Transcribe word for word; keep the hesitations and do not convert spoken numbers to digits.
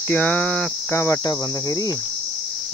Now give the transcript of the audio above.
त्यहाँ कहाँबाट भन्दाखेरि।